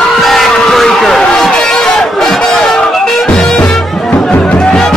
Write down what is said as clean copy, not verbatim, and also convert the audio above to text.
Backbreaker.